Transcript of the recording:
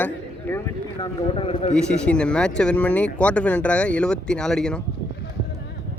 ECC இந்த மேட்சை win பண்ணி குவார்டர் ஃபைனல் என்ட்ராக 74 அடிக்கணும்.